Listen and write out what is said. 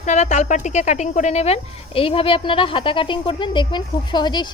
আপনারা তালপাট্টিকে কাটিং করে নেবেন। এইভাবে আপনারা হাতা কাটিং করবেন, দেখবেন খুব সহজেই।